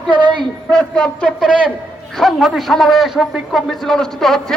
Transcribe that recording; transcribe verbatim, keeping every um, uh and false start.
এই press club চত্বরে সংহতি সমাবেশ ও বিক্ষোভ মিছিল অনুষ্ঠিত হচ্ছে।